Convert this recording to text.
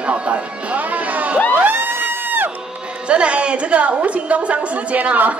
好带。真的哎，这个无情工商时间哦。